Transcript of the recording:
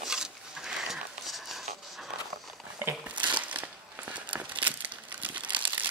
Hey.